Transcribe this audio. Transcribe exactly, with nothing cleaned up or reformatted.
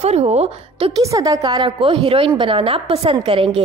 हो तो किस अदाकारा को हीरोइन बनाना पसंद करेंगे?